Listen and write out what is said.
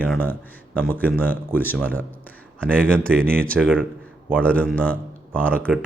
നമുക്കിന്ന് കുരിശുമല. അനേകം തേനീച്ചകൾ വളരുന്ന പാറക്കെട്ട്.